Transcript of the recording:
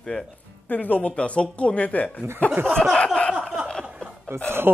てると思ったら速攻寝て。そ